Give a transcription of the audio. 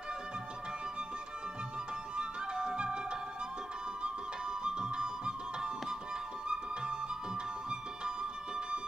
(no speech)